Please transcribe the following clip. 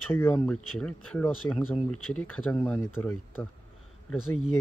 초유한 물질, 캘러스 형성 물질이 가장 많이 들어있다. 그래서 이